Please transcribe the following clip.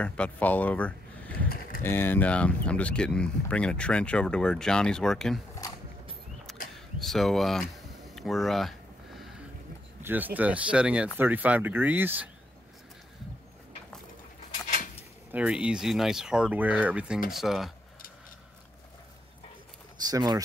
About to fall over. And I'm just bringing a trench over to where Johnny's working. So we're just setting it at 35 degrees. Very easy, nice hardware. Everything's similar.